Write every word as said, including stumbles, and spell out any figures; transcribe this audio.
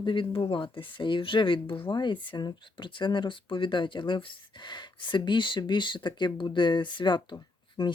Буде відбуватися. І вже відбувається, ну, про це не розповідають, але вс- все більше і більше таке буде свято.